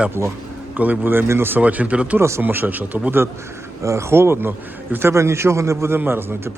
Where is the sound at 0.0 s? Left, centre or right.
Centre.